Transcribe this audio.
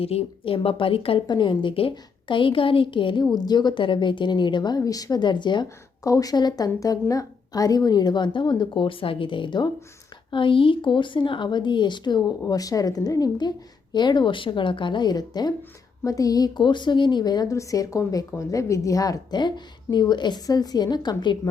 ಎಂಬ ಪರಿಕಲ್ಪನೆಯೊಂದಿಗೆ ಕೈಗಾರಿಕೆಯಲ್ಲಿ ಉದ್ಯೋಗ ತರಬೇತಿಯನ್ನು ನೀಡುವ ವಿಶ್ವ ದರ್ಜೆಯ ಕೌಶಲ ತಂತ್ರಜ್ಞ ಅರಿವು ನೀಡುವಂಥ ಒಂದು ಕೋರ್ಸ್ ಆಗಿದೆ ಇದು. ಈ ಕೋರ್ಸಿನ ಅವಧಿ ಎಷ್ಟು ವರ್ಷ ಇರುತ್ತೆ ಅಂದರೆ ನಿಮಗೆ 2 ವರ್ಷಗಳ ಕಾಲ ಇರುತ್ತೆ. ಮತ್ತು ಈ ಕೋರ್ಸಿಗೆ ನೀವೇನಾದರೂ ಸೇರ್ಕೊಬೇಕು ಅಂದರೆ ವಿದ್ಯಾರ್ಥಿ ನೀವು SSLCಯನ್ನು ಕಂಪ್ಲೀಟ್.